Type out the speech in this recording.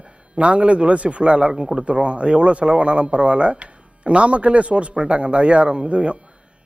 நாங்களே துளசி ஃபுல்லாக எல்லாருக்கும் கொடுத்துறோம், அது எவ்வளோ செலவானாலும் பரவாயில்ல. நாமக்கல்லே சோர்ஸ் பண்ணிட்டாங்க அந்த 5000 இதுவையும்.